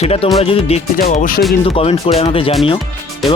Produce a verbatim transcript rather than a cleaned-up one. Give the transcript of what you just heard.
সেটা তোমরা যদি দেখতে চাও, অবশ্যই কিন্তু কমেন্ট করে আমাকে জানিও। এবং।